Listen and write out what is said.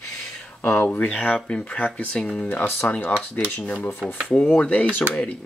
We have been practicing assigning oxidation number for 4 days already.